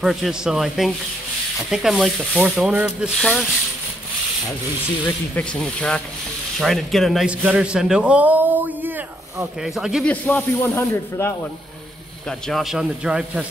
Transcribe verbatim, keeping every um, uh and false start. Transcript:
Purchase, so I think I think I'm like the fourth owner of this car. As we see Ricky fixing the track, trying to get a nice gutter sendo. Oh yeah! Okay, so I'll give you a sloppy one hundred for that one. Got Josh on the drive test.